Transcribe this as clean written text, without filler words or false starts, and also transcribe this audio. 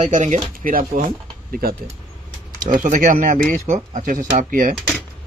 करेंगे फिर आपको हम दिखाते हैं। तो दोस्तों देखिए हमने अभी इसको अच्छे से साफ किया है।